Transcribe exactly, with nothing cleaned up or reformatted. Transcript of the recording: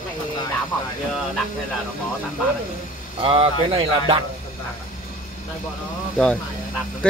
Đá mỏng chưa đặt hay là nó có sẵn bán? À, cái này là đặt. Rồi. Đặt.